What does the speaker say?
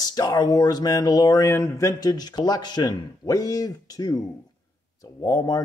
Star Wars Mandalorian Vintage Collection, Wave 2. It's a Walmart.